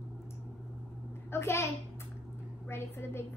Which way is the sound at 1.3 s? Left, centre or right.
Left.